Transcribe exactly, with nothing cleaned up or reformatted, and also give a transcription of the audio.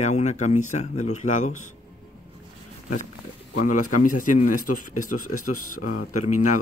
A una camisa de los lados. Las, cuando las camisas tienen estos, estos, estos uh, terminados.